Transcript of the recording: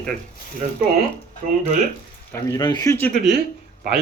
이런 똥들, 그다음에 이런 휴지들이.